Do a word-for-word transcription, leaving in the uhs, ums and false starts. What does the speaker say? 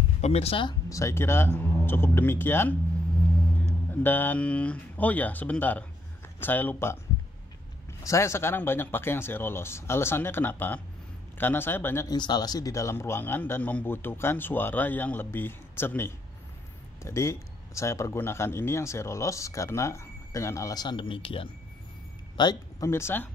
Pemirsa, saya kira cukup demikian. Dan oh ya, sebentar, saya lupa. Saya sekarang banyak pakai yang zero loss. Alasannya kenapa? Karena saya banyak instalasi di dalam ruangan dan membutuhkan suara yang lebih jernih. Jadi saya pergunakan ini yang zero loss karena dengan alasan demikian. Baik, pemirsa.